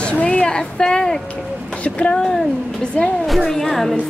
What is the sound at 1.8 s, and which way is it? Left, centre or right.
Speech, left.